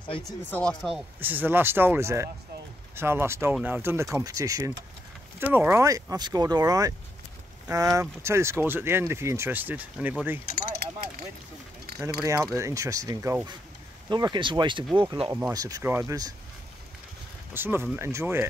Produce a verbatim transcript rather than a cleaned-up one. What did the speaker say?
Hey, this is the last hole. This is the last hole, is it? Last hole. It's our last hole now. I've done the competition. I've done all right. I've scored all right. Uh, I'll tell you the scores at the end if you're interested. Anybody? I might, I might win something. Anybody out there interested in golf? They'll reckon it's a waste of walk, a lot of my subscribers. But some of them enjoy it.